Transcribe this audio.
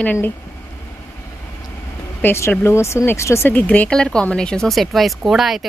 అండి, pastel blue వస్తుంది. Next వచ్చేసి grey colour combination. So set wise కూడా అయితే.